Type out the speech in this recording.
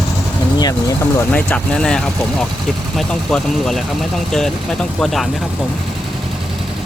เงียบๆอย่างนี้ตำรวจไม่จับแน่ๆครับผมออกทริปไม่ต้องกลัวตำรวจเลยครับไม่ต้องเจอไม่ต้องกลัวด่านนะครับผม